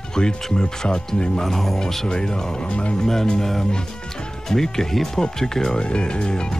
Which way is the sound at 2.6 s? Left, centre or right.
Left.